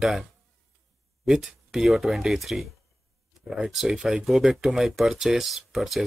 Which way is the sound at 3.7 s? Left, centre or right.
Centre.